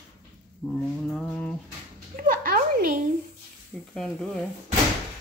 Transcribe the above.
Mona. What about our name? You can do it.